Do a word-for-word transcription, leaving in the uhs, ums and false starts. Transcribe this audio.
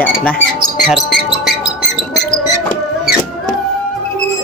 Nah, har.